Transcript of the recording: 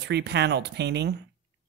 Three-paneled painting.